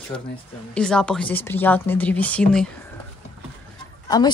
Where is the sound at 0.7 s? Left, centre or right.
Centre.